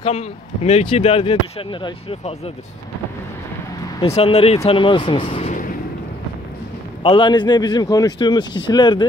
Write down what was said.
Makam mevki derdine düşenler aşırı fazladır. İnsanları iyi tanımalısınız. Allah'ın izniyle bizim konuştuğumuz kişiler de.